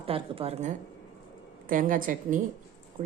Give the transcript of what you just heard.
இருக்குது பாருங்கள். தேங்காய் சட்னி.